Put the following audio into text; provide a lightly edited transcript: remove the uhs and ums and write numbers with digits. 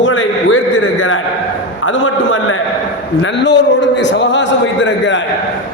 புகழை உயர்த்தியிருக்கிறாய். அது மட்டுமல்ல, நல்லோரோடு நீ சவகாசம் வைத்திருக்கிறாய்.